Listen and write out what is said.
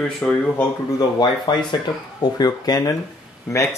To show you how to do the Wi-Fi setup of your Canon Max.